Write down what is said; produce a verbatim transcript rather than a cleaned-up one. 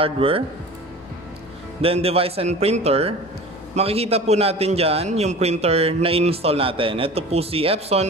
Hardware, then device and printer. Makikita po natin dyan yung printer na install natin. Ito po si Epson.